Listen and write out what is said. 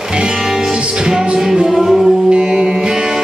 Just comes and goes.